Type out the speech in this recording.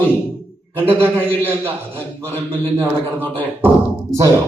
കണ്ടെത്താൻ കഴിഞ്ഞില്ല. എന്താ? അത് അൻവർ MLA അവിടെ കിടന്നോട്ടെ. മനസ്സിലായോ?